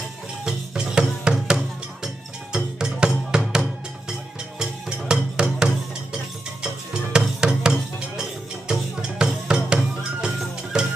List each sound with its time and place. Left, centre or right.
0.5 s music: centre